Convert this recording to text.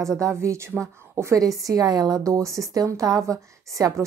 Da vítima, oferecia a ela doces, tentava se aproximar.